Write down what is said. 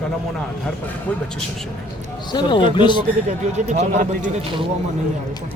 કલમોના આધાર પર કોઈ બચી શકશે નહીં. સરકાર દર વખતે કહેતી હોય છે કે ચમરબંધીને છોડવામાં નહીં આવે, પણ.